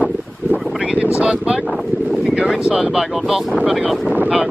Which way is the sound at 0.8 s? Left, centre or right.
Right.